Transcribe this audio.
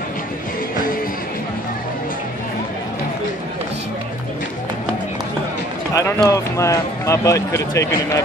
I don't know if my butt could have taken another.